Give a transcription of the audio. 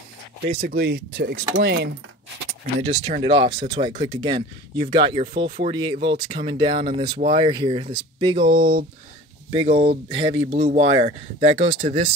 Basically, to explain, and I just turned it off, so that's why I clicked again. You've got your full 48 volts coming down on this wire here, this big old heavy blue wire. That goes to this